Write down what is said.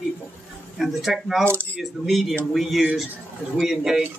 People. And the technology is the medium we use as we engage.